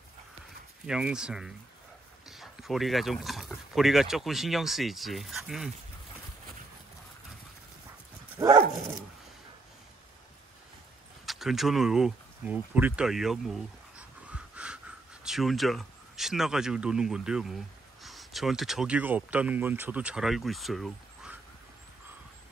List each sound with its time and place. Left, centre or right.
0.8 s speech: centre
8.4 s dog: centre
11.2 s speech: centre